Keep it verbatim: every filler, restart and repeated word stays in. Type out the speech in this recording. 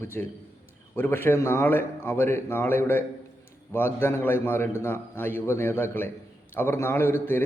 ഒരുപക്ഷെ നാളെ അവർ നാളെയുടെ വാഗ്ദാനങ്ങളായി മാറേണ്ടുന്ന ആ യുവ നേതാക്കളെ അവർ നാളെ ഒരു തെര.